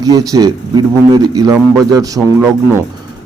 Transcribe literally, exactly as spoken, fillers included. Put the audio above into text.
গিয়েছে, বীরভূমের ইলামবাজার সংলগ্ন।